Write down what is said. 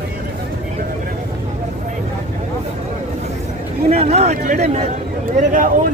इ'नें ना जेह्ड़े मेरे का ओह्।